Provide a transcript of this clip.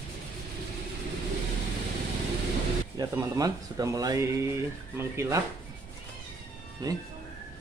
Ya teman-teman, sudah mulai mengkilap. Nih.